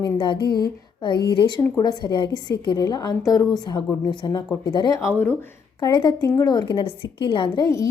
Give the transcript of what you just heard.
ಇಂದಾಗಿ ಈ ರೇಷನ್ ಕೂಡ ಸರಿಯಾಗಿ ಸಿಕ್ಕಿರಲಿಲ್ಲ. ಅಂಥವ್ರಿಗೂ ಸಹ ಗುಡ್ ನ್ಯೂಸನ್ನು ಕೊಟ್ಟಿದ್ದಾರೆ. ಅವರು ಕಳೆದ ತಿಂಗಳು ಅವ್ರಿಗೇನಾದ್ರು ಸಿಕ್ಕಿಲ್ಲ ಅಂದರೆ ಈ